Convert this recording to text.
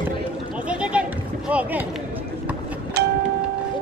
Okay.